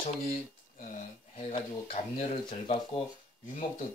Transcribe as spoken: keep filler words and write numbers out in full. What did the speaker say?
속이 어, 해가지고 감열을 덜 받고 윗목도.